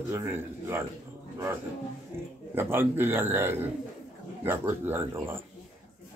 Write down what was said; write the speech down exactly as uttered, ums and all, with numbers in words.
Na panpi lang na. Na ko lang.